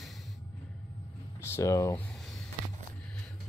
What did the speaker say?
So.